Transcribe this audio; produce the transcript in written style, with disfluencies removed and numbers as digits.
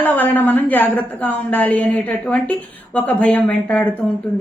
వలన మనం జాగ్రత్తగా ఉండాలి అనేటటువంటి ఒక భయం వెంటాడుతూ ఉంటుంది.